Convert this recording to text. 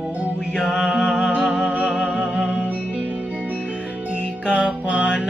Ika.